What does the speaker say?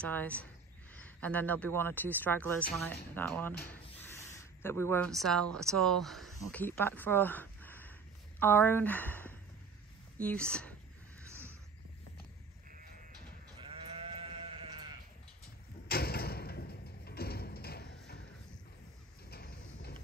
Size. And then there'll be one or two stragglers like that one that we won't sell at all. We'll keep back for our own use.